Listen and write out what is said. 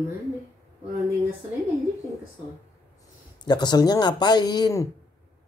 Gimana? Orang dia ngeselin ya jadi bikin kesel. Ya keselnya ngapain?